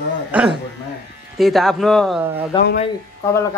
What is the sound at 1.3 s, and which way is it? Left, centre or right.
Speech, centre.